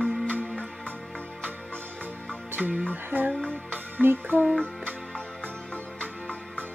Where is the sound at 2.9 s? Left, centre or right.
Right.